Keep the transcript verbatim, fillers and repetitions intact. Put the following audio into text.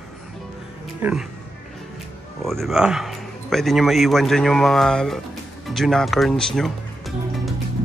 Yun. O, diba? Pwede nyo maiwan dyan yung mga junakerns nyo.